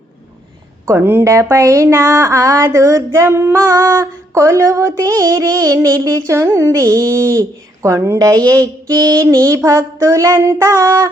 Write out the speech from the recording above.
కొండపైన ఆ దుర్గమ్మ కొలువు తీరి నిలిచుంది. కొండ ఎక్కి నీ భక్తులంతా.